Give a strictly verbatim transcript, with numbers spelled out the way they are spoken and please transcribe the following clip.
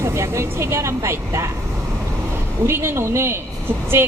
협약을 체결한 바 있다. 우리는 오늘 국제